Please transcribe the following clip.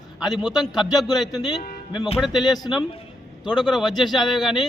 అది మొత్తం కబ్జాకు గురవుతుంది. మేము ఒకటే తెలియజేస్తున్నాం, తోటకూర వజ్రేష్ యాదవ్ కానీ.